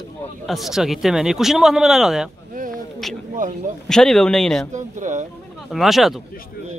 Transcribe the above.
Ad seqsaɣ gi ttaman. Kulci n tmurt-nneɣ mana da? Mecḥal ibawen-a yina? Mɛacadu.